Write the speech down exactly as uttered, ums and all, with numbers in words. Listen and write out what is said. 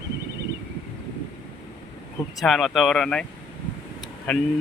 खूप छान वातावरण आहे, थंड.